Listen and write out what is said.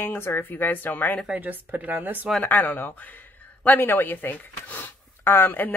Or if you guys don't mind if I just put it on this one. I don't know. Let me know what you think. And